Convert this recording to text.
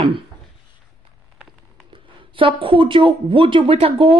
So could you, would you with a go?